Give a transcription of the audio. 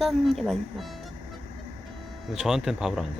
싸는 게 많이 것 같아. 근데 저한테는 밥을 안.